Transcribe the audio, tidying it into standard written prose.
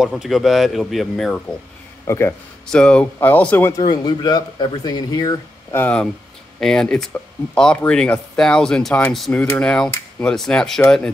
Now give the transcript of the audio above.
Water pump to go bad. It'll be a miracle. Okay, so I also went through and lubed up everything in here, and it's operating 1,000 times smoother now. Let it snap shut, and it